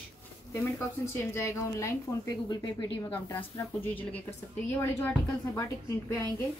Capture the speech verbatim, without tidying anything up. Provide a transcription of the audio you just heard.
Payment का option same जाएगा, online, PhonePe, Google Pay, Paytm account transfer, आपको जो लगे कर सकते हैं। ये वाले जो आर्टिकल्स हैं बाटिक प्रिंट पे आएंगे।